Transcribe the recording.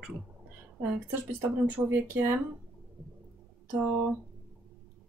Chcesz być dobrym człowiekiem, to.